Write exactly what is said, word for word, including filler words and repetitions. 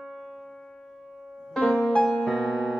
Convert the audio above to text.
(no speech)